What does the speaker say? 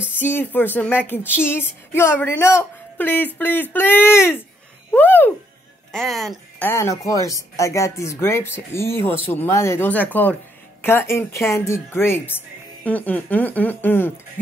See for some mac and cheese. You already know. Please, please, please. Woo! And of course, I got these grapes. Hijo su madre. Those are called cotton candy grapes.